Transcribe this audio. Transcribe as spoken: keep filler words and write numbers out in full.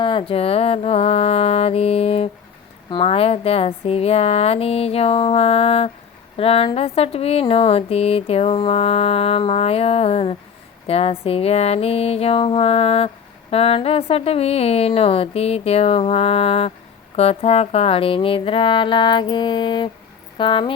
राजद्वारी. माय त्यासी valley जेव्हा रांड सटवी नव्हती तेव्हा, माय त्यासी व्याली जेव्हा रांड सटवी नव्हती तेव्हा, कथा काळी निद्रा लागे कामी.